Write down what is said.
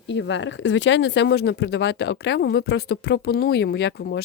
І верх. Звичайно, це можна продавати окремо. Ми просто пропонуємо, як ви можете.